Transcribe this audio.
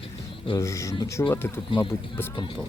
Ночувати тут, мабуть, безпонтово.